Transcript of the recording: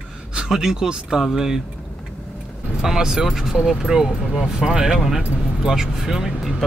Só de encostar, velho. O farmacêutico falou pra eu abafar ela, né, com o plástico filme e